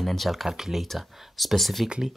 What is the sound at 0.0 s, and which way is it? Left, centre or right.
Speech, centre.